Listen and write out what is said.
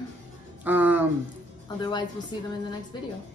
Otherwise, we'll see them in the next video.